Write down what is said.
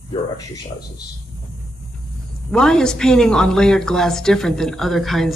Your exercises. Why is painting on layered glass different than other kinds